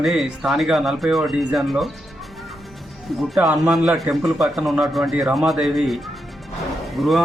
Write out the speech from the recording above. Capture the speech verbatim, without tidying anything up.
స్థానిక నలభైవ డివిజన్లో గుట్ట హనుమాన్ల టెంపుల్ పక్కన ఉన్నటువంటి రమాదేవి గృహ.